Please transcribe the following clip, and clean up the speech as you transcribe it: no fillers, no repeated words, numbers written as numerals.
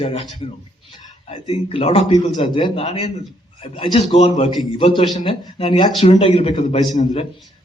I think lot of peoples are there. ನಾನೇನು, I just go on working. ಇವತ್ತು ಅಷ್ಟೇ, ನಾನು ಯಾಕೆ ಸ್ಟೂಡೆಂಟ್ ಆಗಿರ್ಬೇಕಂತ ಬಯಸ್ತೀನಿ ಅಂದರೆ.